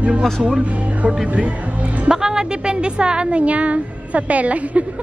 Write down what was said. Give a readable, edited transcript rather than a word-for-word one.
Yung asul, 43. Baka nga depende sa ano niya, sa tela niya.